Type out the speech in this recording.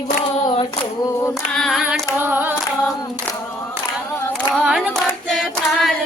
সোনার করতে পারবে।